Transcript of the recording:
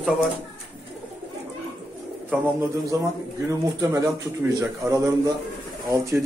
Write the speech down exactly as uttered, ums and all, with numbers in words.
Var. Tamamladığım zaman günü muhtemelen tutmayacak. Aralarında altı yedi.